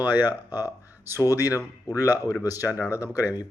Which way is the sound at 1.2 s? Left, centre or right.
Left.